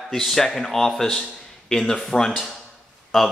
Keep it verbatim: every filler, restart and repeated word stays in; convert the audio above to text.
The second office in the front of